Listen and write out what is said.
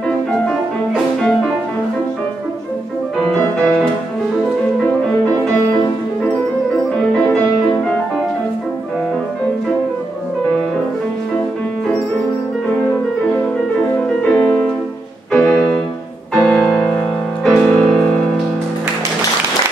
(no speech)